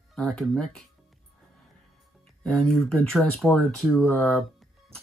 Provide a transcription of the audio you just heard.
Mac and Mick. And you've been transported to